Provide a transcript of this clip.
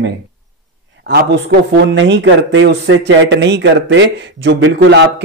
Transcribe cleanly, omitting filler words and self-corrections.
में। आप उसको फोन नहीं करते, उससे चैट नहीं करते जो बिल्कुल आपके।